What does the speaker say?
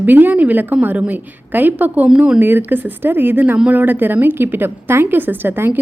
பிரியாணி விளக்கம் அருமை. கைப்பக்குவம்னு ஒன்று இருக்குது சிஸ்டர், இது நம்மளோட திறமை. Keep it up. Thank you sister, thank you.